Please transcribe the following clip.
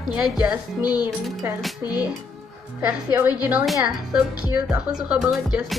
Ya, Jasmine versi originalnya, so cute. Aku suka banget Jasmine.